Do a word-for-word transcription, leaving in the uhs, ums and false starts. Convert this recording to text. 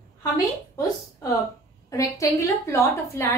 हमें उस rectangular plot of land.